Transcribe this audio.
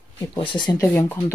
Y pues se siente bien con